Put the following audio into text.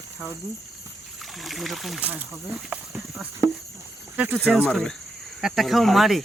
খাওয়া দিই, যেরকম হয় হবে। একটু চেঞ্জ করি, একটা খাও মারে।